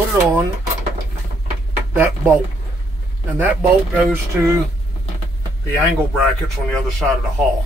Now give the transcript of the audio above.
Put it on that bolt, and that bolt goes to the angle brackets on the other side of the hull.